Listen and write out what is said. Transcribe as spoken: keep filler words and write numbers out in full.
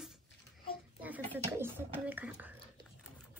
はい、では早速いちセット目から。